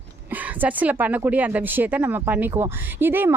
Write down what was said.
சர்ச்சில் பண்ணக்கூடிய அந்த விஷயத்தை நம்ம பண்ணிக்குவோம். இதே.